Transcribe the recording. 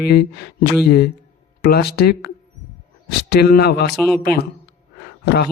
જોઈએ. પ્લાસ્ટિક, સ્ટીલના વાસણો પણ રાહુ.